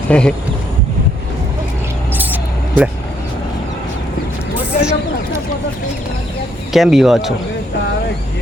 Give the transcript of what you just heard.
લે, કેમ બીવા છો?